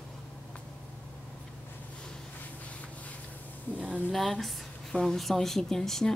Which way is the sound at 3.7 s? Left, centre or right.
Right.